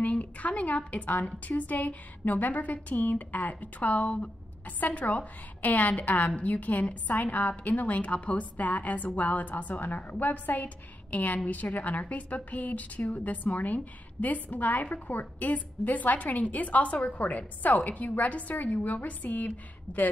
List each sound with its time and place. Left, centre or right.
0.0 s a woman's voice: left